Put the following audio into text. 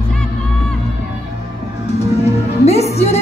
Miss.